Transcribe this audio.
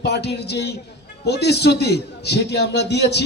পার্টির যেই প্রতিশ্রুতি সেটি আমরা দিয়েছি।